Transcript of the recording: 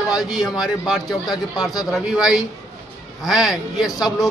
जी, हमारे वार्ड 14 के पार्षद रवि भाई हैं, ये सब लोग।